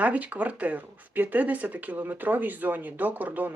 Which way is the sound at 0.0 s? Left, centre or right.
Right.